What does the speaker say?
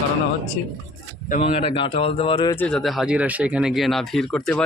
করানো হচ্ছে এবং একটা গাঁটাওয়াল দেওয়া রয়েছে যাতে হাজিরা সেখানে গিয়ে না ভিড় করতে পারে।